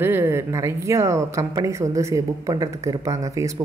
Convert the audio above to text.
நிறையா கம்பெனிஸ் வந்து புக் பண்ணுறதுக்கு இருப்பாங்க. ஃபேஸ்புக்.